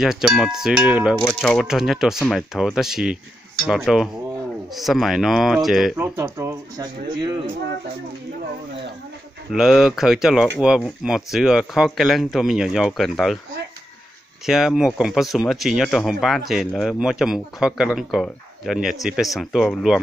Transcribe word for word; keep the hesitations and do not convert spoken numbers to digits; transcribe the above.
Giờ cho một xíu là qua cho qua cho nhất choสมัยthầu ta chỉ là choสมัยnó chỉ lỡ khởi cho nó qua một xíu khó cái lăng cho mình nhỏ nhỏ cần tới thế mua còn phát súng ở chỉ nhớ trong hồng ban thì lỡ mua cho một khó cái lăng có cho nhà chỉ phải sáng tua luồng.